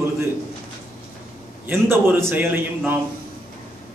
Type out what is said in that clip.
பொழுது எந்த ஒரு செயலையும் நாம்.